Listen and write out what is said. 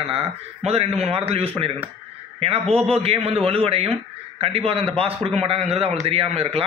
முதல் 2-3 வாரத்தில் யூஸ் பண்ணியிருக்கணும். ஏன்னா போக போக கேம் வந்து வலுவடையும். கண்டிப்பாக அந்த பாஸ் கொடுக்க மாட்டாங்கிறது அவங்களுக்கு தெரியாமல் இருக்கலாம்.